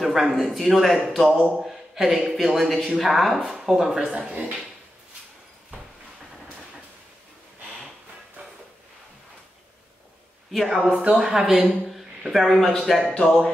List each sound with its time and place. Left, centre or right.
0.0 s speech: centre
1.6 s a sound: centre
2.3 s speech: centre
4.0 s speech: right
10.7 s speech: centre
11.6 s a sound: centre
12.4 s speech: centre
13.1 s speech: centre